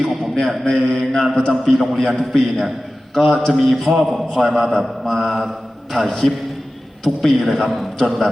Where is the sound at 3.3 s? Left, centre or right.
Centre.